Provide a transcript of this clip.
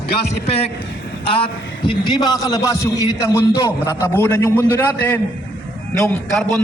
Gas effect, at hindi makakalabas yung init ng mundo. Matatabunan yung mundo natin ng carbon.